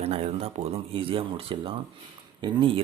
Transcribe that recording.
பேனா இருந்தால் போதும், ஈஸியாக முடிச்சிடலாம். எண்ணி.